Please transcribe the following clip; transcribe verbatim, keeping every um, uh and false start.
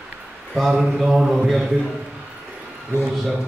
Parin Kauno riapin. Rosam.